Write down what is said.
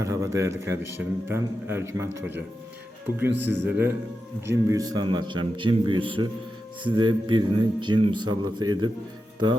Merhaba değerli kardeşlerim, ben Ercüment Hoca. Bugün sizlere cin büyüsünü anlatacağım. Cin büyüsü size birini cin musallatı edip daha